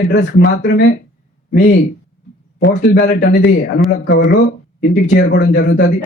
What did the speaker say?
అడ్రస్కి మాత్రమే మీ postal ballot అనేది ఎన్వలప్ కవర్లో ఇంటికి చేరుకోవడం జరుగుతుంది.